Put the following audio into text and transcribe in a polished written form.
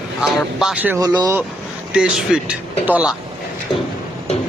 আর পাশে হলো 23 ফিট তলা।